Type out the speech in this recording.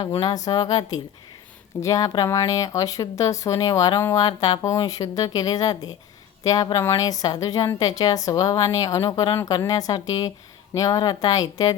गुणासह गातील. ज्याप्रमाणे अशुद्ध सोने वारंवार तापवून शुद्ध केले जाते, त्याप्रमाणे साधुजन त्याच्या स्वभावाचे अनुकरण करण्यासाठी निवारता इत्यादी.